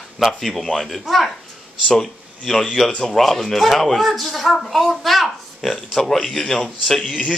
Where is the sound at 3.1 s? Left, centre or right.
Centre.